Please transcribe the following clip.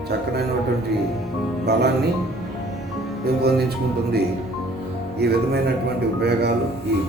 చక్కనైనటువంటి బలాన్ని పెంపొందించుకుంటుంది. ఈ విధమైనటువంటి ఉపయోగాలు ఈ.